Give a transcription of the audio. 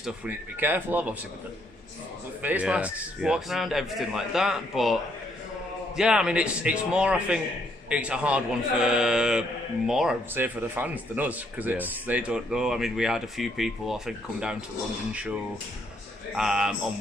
Stuff we need to be careful of, obviously with the face masks, walking around, everything like that. But yeah, I mean, it's more, I think it's a hard one for more, I would say, for the fans than us, because it's they don't know. I mean, we had a few people, I think, come down to the London show on